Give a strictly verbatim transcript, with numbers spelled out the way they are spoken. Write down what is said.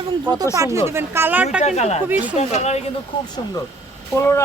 এবং দ্রুত পাঠিয়ে দিবেন। কালারটা কিন্তু খুবই সুন্দর। কালারই কিন্তু খুব সুন্দর। ফ্লোরা।